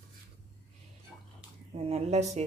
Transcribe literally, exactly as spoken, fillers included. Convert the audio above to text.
நல்லா சேர்த்து.